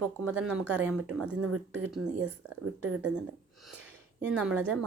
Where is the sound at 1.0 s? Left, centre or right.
Right.